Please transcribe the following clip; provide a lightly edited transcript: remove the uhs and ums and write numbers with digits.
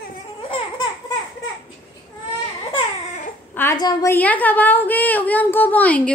आ जाओ भैया, कब आओगे? अभियान कब आएंगे?